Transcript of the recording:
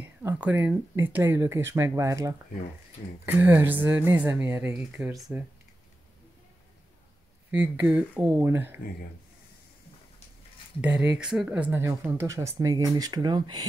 Akkor én itt leülök és megvárlak. Jó. Körző, nézem, milyen régi körző. Függő ón. Igen. Derékszög, az nagyon fontos, azt még én is tudom.